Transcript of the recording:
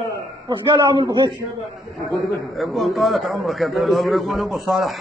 وش قال عم البخيت؟ يقول طالت عمرك يا طويل العمر، يقول أبو صالح.